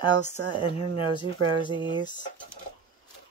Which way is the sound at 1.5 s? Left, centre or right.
Centre.